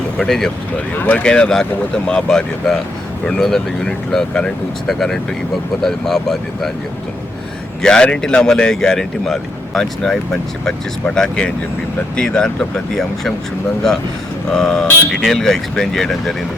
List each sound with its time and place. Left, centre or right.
0.2 s speech: centre
0.9 s speech: left
1.2 s speech: centre
7.8 s speech: centre
14.5 s speech: centre